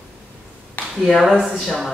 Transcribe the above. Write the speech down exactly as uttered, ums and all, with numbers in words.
E ela se chama